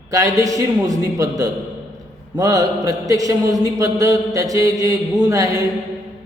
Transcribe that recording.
कायदेशीर मोजणी पद्धत. मग प्रत्यक्ष मोजणी पद्धत, त्याचे जे गुण आहेत.